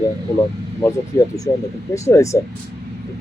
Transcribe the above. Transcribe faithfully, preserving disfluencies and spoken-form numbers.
Olan mazot fiyatı şu anda kırk beş liraysa.